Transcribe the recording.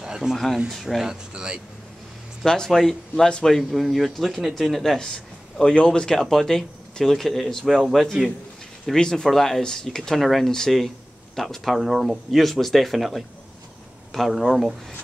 From my hands, right. That's the light. That's why when you're looking at doing it this, oh, you always get a buddy to look at it as well with you. The reason for that is you could turn around and say that was paranormal. Yours was definitely paranormal.